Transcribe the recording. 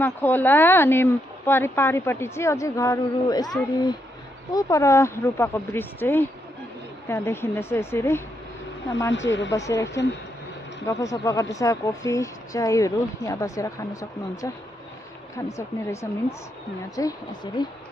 खोला अनि पारिपट्टि चाहिँ अझै घरहरू यसरी ऊ पर रूपाको ब्रिज चाहिँ त्यहाँ देखिँदैछ। यसरी मान्छेहरू बसेर एकछिन गफसफ गर्दैछ, कफी चायहरू यहाँ बसेर खानु सक्नुहुन्छ, खानु सक्ने रहेछ मिन्स यहाँ चाहिँ यसरी।